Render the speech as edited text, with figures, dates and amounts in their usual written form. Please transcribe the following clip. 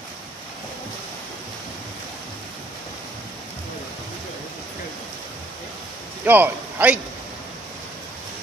よい、はい。